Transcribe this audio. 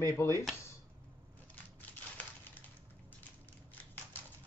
Maple Leafs.